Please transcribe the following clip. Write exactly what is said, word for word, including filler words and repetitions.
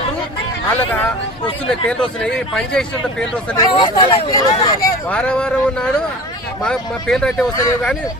వాళ్ళకి వస్తున్నాయి, పేర్లు వస్తున్నాయి. పని చేసిన పేర్లు వస్తలేవు. వారం వారం ఉన్నాడు మా మా పేర్లు అయితే వస్తలేవు కానీ.